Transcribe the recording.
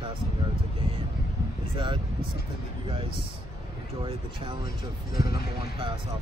Passing yards a game. Is that something that you guys enjoy, the challenge of they're the number one pass